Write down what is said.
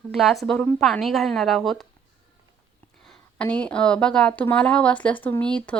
Glass भरून पाणी घालणार आहोत. आणि बघा, तुम्हाला हवं असल्यास तुम्ही इथं.